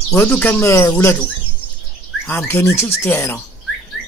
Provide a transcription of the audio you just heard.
وهادو كان ولادو، هام كاينين ثلاث طيارة.